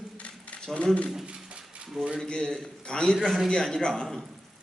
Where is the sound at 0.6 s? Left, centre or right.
Left.